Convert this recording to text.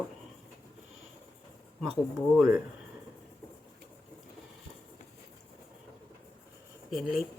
Makubol. Then later,